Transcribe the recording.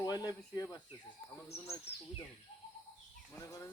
Wild life CF আসতেছে, আমাদের জন্য একটা সুবিধা হবে। মনে করেন।